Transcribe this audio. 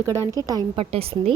ఉడకడానికి టైం పట్టేస్తుంది.